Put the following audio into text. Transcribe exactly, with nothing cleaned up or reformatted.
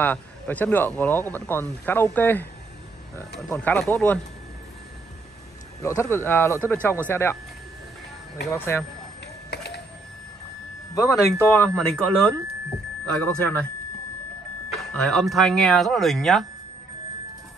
Cái chất lượng của nó vẫn còn khá là ok, vẫn còn khá là tốt luôn. Nội thất à, nội thất bên trong của xe đây ạ. Đây các bác xem. Với màn hình to, màn hình cỡ lớn. Đây các bác xem này. Đấy, âm thanh nghe rất là đỉnh nhá.